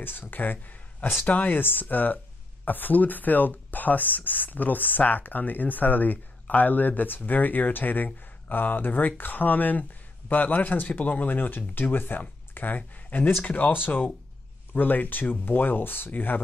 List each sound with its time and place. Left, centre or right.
0.3 s speech: left